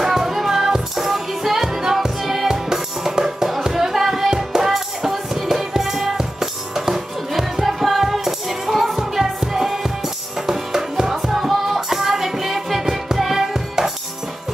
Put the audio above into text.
De mars en guise de dentier. Quand je parais, paraît aussi l'hiver. Tout devient folle, les fronts sont glacés. Je danse en rond avec l'effet des plaines.